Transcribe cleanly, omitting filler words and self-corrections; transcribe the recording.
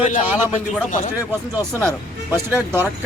చాలా మంది కూడా ఫస్ట్ డే కోసం చూస్తున్నారు. ఫస్ట్ డే దొరక్క.